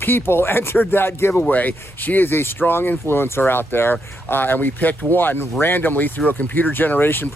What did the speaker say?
People entered that giveaway. She is a strong influencer out there, and we picked one randomly through a computer generation.